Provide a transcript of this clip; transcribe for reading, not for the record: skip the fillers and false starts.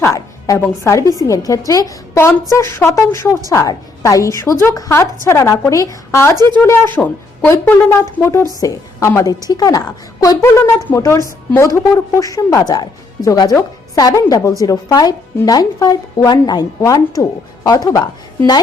ছাড় এবং সার্ভিসিং এর ক্ষেত্রে 50% ছাড়। তাই এই সুযোগ হাত ছাড়া না করে আজই চলে আসুন কৈবল্যনাথ মোটরসে। আমাদের ঠিকানা কৈবল্যনাথ মোটরস, মধুপুর পশ্চিম বাজার। যোগাযোগ 7005951912 অথবা 9।